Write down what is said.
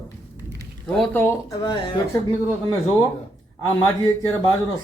જુઓ તો પ્રેક્ષક મિત્રો, તમે જુઓ, આ માજી અત્યારે બાજરો.